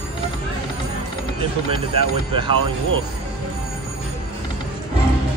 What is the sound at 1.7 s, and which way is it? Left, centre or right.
Speech, centre.